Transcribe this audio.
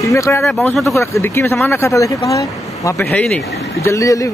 फिर मेरे को याद है बाउंस में तो डिक्की में सामान रखा था, देखिए कहाँ है, वहाँ पे है ही नहीं। जल्दी जल्दी।